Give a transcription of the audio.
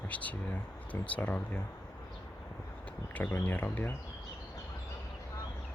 Właściwie w tym, co robię, lub tym, czego nie robię.